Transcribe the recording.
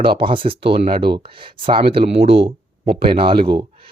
అపహసిస్తూ ఉన్నాడు. సామెతలు 3:34.